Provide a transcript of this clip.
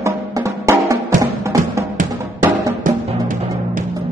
(no speech)